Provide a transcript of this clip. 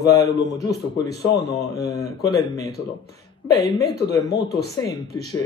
Trovare l'uomo giusto, quali sono, qual è il metodo? Beh, il metodo è molto semplice.